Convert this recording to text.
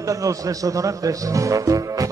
Los desodorantes.